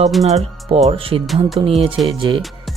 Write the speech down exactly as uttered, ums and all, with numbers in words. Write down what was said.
ভাবনার পর সিদ্ধান্ত নিয়েছে যে।